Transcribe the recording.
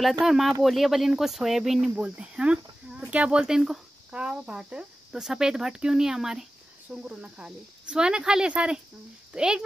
बोला था और माँ बोली है बोले इनको सोयाबीन नहीं बोलते हैं ना, तो क्या बोलते हैं इनको? काव भाट। तो सफेद भट क्यों नहीं है हमारे? सुंगरू न खा ले। सोया ना खा लिए सारे। तो एक।